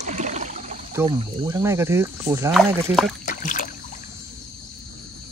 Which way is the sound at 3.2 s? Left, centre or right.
Left.